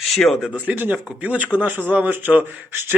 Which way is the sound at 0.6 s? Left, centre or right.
Right.